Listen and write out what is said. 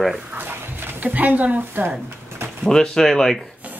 Right. Depends on what the... We'll just say like...